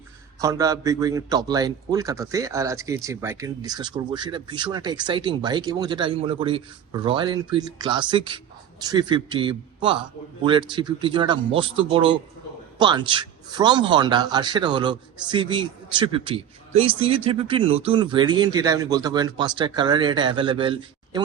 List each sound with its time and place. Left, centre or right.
0.3 s a man's voice: centre